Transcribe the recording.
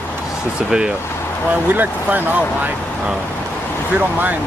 It's just a video. Well, we'd like to find out why. If you don't mind.